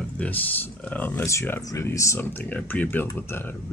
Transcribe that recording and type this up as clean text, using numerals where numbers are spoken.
This, unless you have really something I pre-built with a